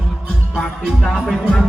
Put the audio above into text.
ฝากติดตามเป็นกำลัง